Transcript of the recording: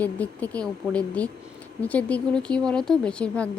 দিক থেকে উপরের দিক, নিচের দিকগুলো কী বলতো বেশিরভাগ।